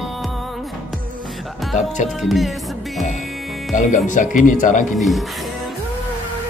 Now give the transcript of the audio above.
Kita pencet gini. Nah, kalau nggak bisa gini, cara gini.